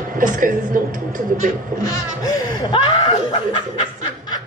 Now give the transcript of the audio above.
As coisas não estão tudo bem comigo. Não devia ser assim.